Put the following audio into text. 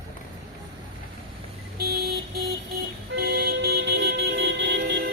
(no speech)